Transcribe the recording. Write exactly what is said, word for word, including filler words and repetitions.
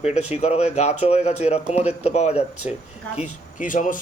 পেটে শিকড় হয়ে গাছও হয়ে গেছে, এরকমও দেখতে পাওয়া যাচ্ছে। কি কি সমস্যা?